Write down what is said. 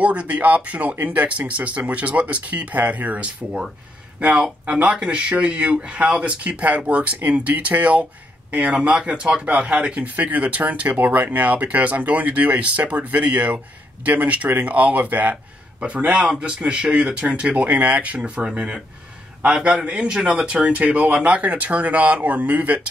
Ordered the optional indexing system, which is what this keypad here is for. Now, I'm not going to show you how this keypad works in detail, and I'm not going to talk about how to configure the turntable right now because I'm going to do a separate video demonstrating all of that. But for now, I'm just going to show you the turntable in action for a minute. I've got an engine on the turntable. I'm not going to turn it on or move it.